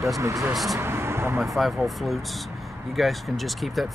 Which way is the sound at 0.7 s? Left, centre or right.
Right.